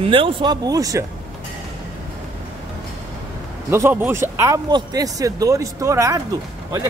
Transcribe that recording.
Não só a bucha. Não só a bucha, amortecedor estourado. Olha.